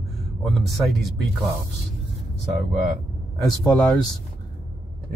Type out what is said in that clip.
On the Mercedes B-Class. So as follows.